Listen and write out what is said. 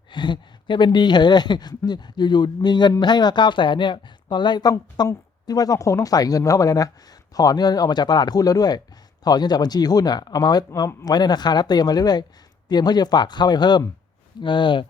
เนี่ยเป็นดีเฉยเลย อยู่ๆมีเงินให้มา900,000เนี่ย ตอนแรกต้องที่ว่าต้องคงต้องใส่เงินมาเข้าไปแล้วนะ ถอนเงินออกมาจากตลาดหุ้นแล้วด้วย ถอนเงินจากบัญชีหุ้นอ่ะเอามาไว้ในธนาคารแล้วเตรียมมาเรื่อยๆ เตรียมเพื่อจะฝากเข้าไปเพิ่ม เออ